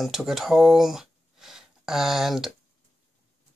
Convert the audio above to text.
And took it home and.